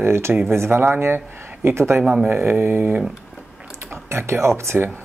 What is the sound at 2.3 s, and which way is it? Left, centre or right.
Speech, right.